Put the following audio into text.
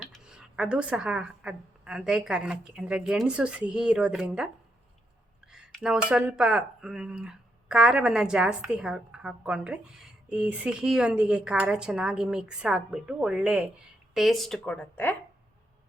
ಅದು ಸಹ ಅದೇ ಕಾರಣಕ್ಕೆ, ಅಂದರೆ ಗೆಣಸು ಸಿಹಿ ಇರೋದ್ರಿಂದ ನಾವು ಸ್ವಲ್ಪ ಖಾರವನ್ನು ಜಾಸ್ತಿ ಹಾಕ್ಕೊಂಡ್ರೆ ಈ ಸಿಹಿಯೊಂದಿಗೆ ಖಾರ ಚೆನ್ನಾಗಿ ಮಿಕ್ಸ್ ಆಗಿಬಿಟ್ಟು ಒಳ್ಳೆ ಟೇಸ್ಟ್ ಕೊಡುತ್ತೆ.